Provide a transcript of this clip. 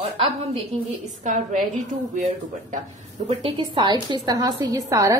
और अब हम देखेंगे इसका ready to where दुपट्टा। दुपट्टे के साइड पे इस तरह से ये सारा